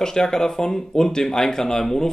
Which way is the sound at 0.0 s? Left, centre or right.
Centre.